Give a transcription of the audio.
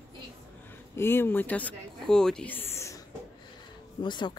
E muitas cores. Vou mostrar o